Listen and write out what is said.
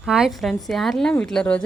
hi friends, யாரெல்லாம் வீட்டில் ரோஜா